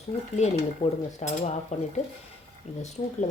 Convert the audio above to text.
சூட்லேயே நீங்கள் போடுங்க. ஸ்டவ்வை ஆஃப் பண்ணிவிட்டு இந்த சூட்டில்.